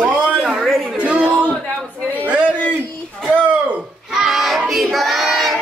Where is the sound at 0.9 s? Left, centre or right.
Right.